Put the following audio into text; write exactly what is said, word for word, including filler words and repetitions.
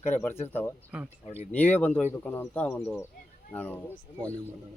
ಕರೆ ಬರ್ತಿರ್ತಾವೆ. ಹ್ಮ್. ಅವ್ರಿಗೆ ನೀವೇ ಬಂದು ಒಯ್ಬೇಕು ಅನ್ನೋಂಥ ಒಂದು ನಾನು.